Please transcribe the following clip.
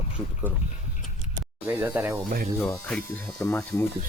Shoot કરું. ગઈ અત્યારે આવો બહાર જોવા ખડક્યું છે, આપણે માથે મૂક્યું છે.